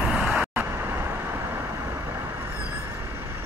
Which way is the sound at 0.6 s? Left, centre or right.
Right.